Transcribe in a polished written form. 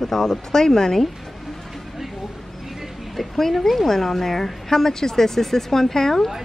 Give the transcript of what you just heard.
With all the play money. The Queen of England on there. How much is this? Is this £1?